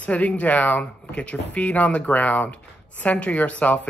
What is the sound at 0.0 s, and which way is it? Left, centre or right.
Speech, left.